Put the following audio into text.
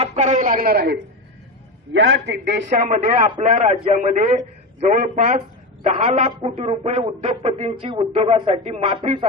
करावे लागणार आहेत. या देशामध्ये, आपल्या राज्यामध्ये जवळपास 10 लाख कोटी रुपये उद्योगपतींची उद्योगासाठी माफी.